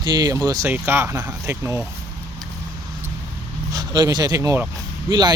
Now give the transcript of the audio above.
ที่อำเภอเซกานะฮะเทคโน เอ้ยไม่ใช่เทคโนหรอก วิไล